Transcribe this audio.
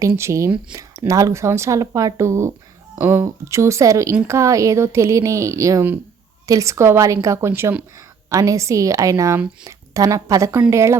4 సంవత్సరాల పాటు చూశారు. ఇంకా ఏదో తెలియని తెలుసుకోవాలి ఇంకా కొంచెం అనేసి ఆయన తన 11 ఏళ్ల.